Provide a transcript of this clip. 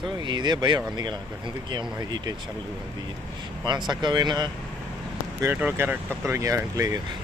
So ఇదే భయం. అందుకే నాకు ఎందుకు అమ్మ ఈ టెన్షన్లు అది. మనం చక్కగా వేరేటోళ్ళ క్యారెక్టర్ గ్యారంటీ లేదు.